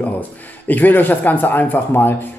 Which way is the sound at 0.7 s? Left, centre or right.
Left.